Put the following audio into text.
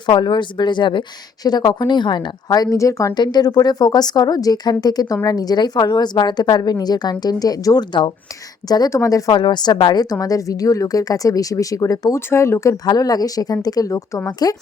Followers বেড়ে যাবে, সেটা কখনোই হয় না। হয় নিজের কন্টেন্টের উপরে ফোকাস করো, যেখান থেকে তোমরা নিজেরাই ফলোয়ার্স বাড়াতে পারবে। নিজের কন্টেন্টে জোর দাও যাতে তোমাদের ফলোয়ার্সটা বাড়ে, তোমাদের ভিডিও লোকের কাছে বেশি বেশি করে পৌঁছয়, লোকের ভালো লাগে, সেখান থেকে লোক তোমাকে।